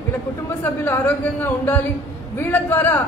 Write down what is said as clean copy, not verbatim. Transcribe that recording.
వీళ్ళ కుటుంబ సభ్యులు ఆరోగ్యంగా ఉండాలి, వీళ్ళ ద్వారా.